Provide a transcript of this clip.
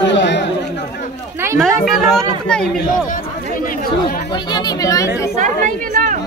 नहीं मिलो, नहीं मिलो, नहीं मिलो सर, नहीं मिलो।